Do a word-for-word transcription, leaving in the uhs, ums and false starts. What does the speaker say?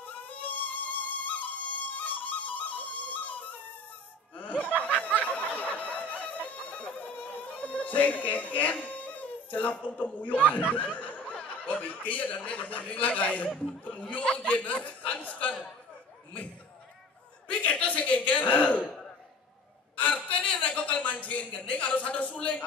Sing kengken celapung temuyung. Oh, bikin ya dan ini lemon ini lah gaya. Temuyung je nah kan kan. Meh. Pikir itu sing kengken. Artinya nek kok kalau mancing gending harus ada suling.